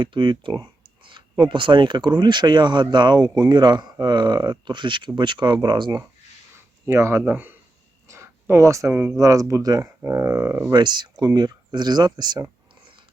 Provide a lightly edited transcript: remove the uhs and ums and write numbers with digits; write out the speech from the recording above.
І ту, і ту. Ну, посланника кругліша ягода, а у куміра трошечки бочкообразна ягода. Ну, власне, зараз буде весь кумір зрізатися.